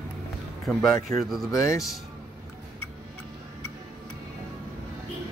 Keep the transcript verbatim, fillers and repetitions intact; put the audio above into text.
Come back here to the base.